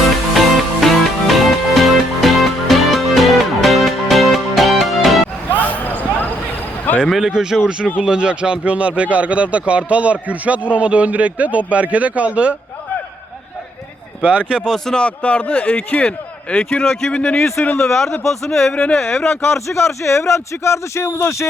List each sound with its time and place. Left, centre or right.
0.0 s music: centre
5.6 s a sound: left
7.1 s speech: centre; by 12.5 s right
14.2 s speech: centre
14.8 s a man's voice: centre
17.1 s a man's voice: centre
17.7 s speech: centre
18.7 s a man's voice: centre
19.2 s a man's voice: left